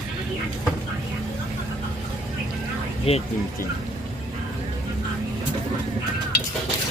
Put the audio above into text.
เท่จริงๆ